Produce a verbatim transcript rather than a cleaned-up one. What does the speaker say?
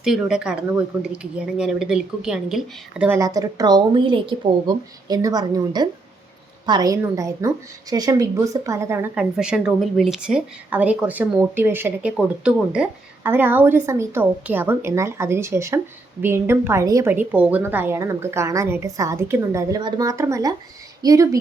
അവസ്ഥയിലൂടെ കടന്നു പോയിക്കൊണ്ടിരിക്കുകയാണ്. ഞാനിവിടെ നിൽക്കുകയാണെങ്കിൽ അത് വല്ലാത്തൊരു ട്രോമയിലേക്ക് പോകും എന്ന് പറഞ്ഞുകൊണ്ട് പറയുന്നുണ്ടായിരുന്നു. ശേഷം ബിഗ് ബോസ് പലതവണ കൺഫെഷൻ റൂമിൽ വിളിച്ച് അവരെ കുറച്ച് മോട്ടിവേഷനൊക്കെ കൊടുത്തുകൊണ്ട് അവർ ആ ഒരു സമയത്ത് ഓക്കെ ആവും. എന്നാൽ അതിനുശേഷം വീണ്ടും പഴയപടി പോകുന്നതായാണ് നമുക്ക് കാണാനായിട്ട് സാധിക്കുന്നുണ്ട്. അതിലും അതുമാത്രമല്ല, ഈ ഒരു.